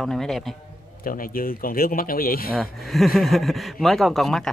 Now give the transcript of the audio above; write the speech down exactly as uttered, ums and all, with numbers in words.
Này mới đẹp này. Chỗ này chưa còn thiếu con mắt nha quý vị. À. Mới có con mắt à.